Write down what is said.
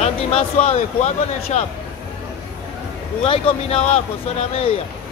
Santi, más suave, jugá con el jab. Jugá y combina abajo, zona media.